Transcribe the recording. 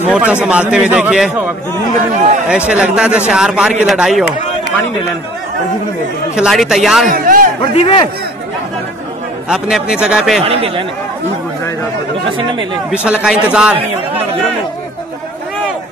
मोर्चा संभालते हुए देखिए, ऐसे लगता है जैसे आर पार की लड़ाई हो। खिलाड़ी तैयार अपने अपनी जगह पे, बिसल का इंतजार।